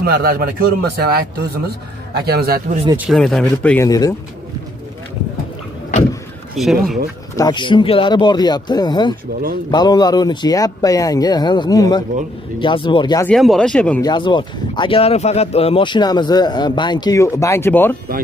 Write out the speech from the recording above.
Даже mana ko'rinmasa ham aytdi o'zimiz. Akamiz aytdi, 100 necha kilometr yurib qo'ygan dedi. Так, shumkalari bor deyapti. Balonlari o'rnicha yappa yangi, umuman gazi bor. Gazi ham bor, shefim, gazi bor. Akalarim faqat mashinamizni banki bor.